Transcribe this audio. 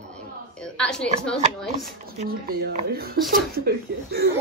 Actually, it smells nice. It smells of BO. I'm joking.